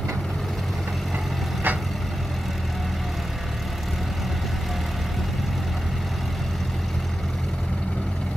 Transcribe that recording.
(no speech)